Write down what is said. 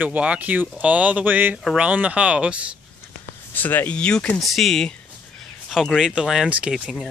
To walk you all the way around the house so that you can see how great the landscaping